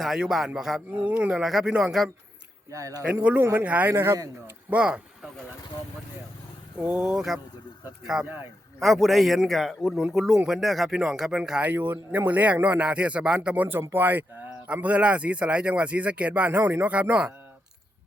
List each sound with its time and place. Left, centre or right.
0.2 s speech: centre
0.9 s speech: right
2.6 s speech: right
3.1 s speech: right
3.4 s speech: right
4.7 s speech: centre
6.7 s speech: centre
11.7 s speech: right